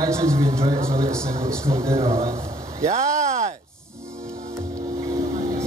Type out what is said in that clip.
iTunes if you enjoy it. It's our latest single. It's called Dead or Alive. Yes!